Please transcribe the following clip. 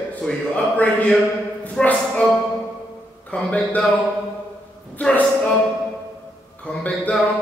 So you're up right here, thrust up, come back down, thrust up, come back down.